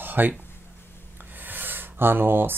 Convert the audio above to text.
はい。